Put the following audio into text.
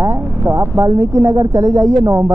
है तो आप वाल्मीकि नगर चले जाइए नवंबर।